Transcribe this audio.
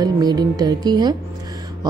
Made in Turkey है।